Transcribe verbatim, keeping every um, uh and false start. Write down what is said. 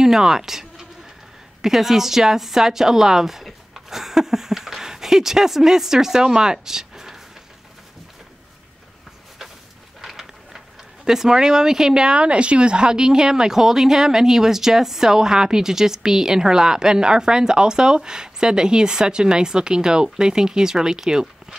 You not. Because he's just such a love. He just missed her so much. This morning when we came down, she was hugging him, like holding him, and he was just so happy to just be in her lap. And our friends also said that he is such a nice looking goat. They think he's really cute.